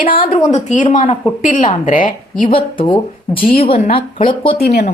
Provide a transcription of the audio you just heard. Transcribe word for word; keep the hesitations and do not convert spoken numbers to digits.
ಏನಾದರೂ ಒಂದು ತೀರ್ಮಾನ ಕೊಟ್ಟಿಲ್ಲ ಅಂದರೆ ಇವತ್ತು ಜೀವನ ಕಳ್ಕೋತೀನಿ ಅನ್ನೋ.